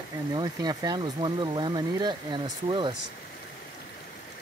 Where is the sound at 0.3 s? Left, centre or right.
Centre.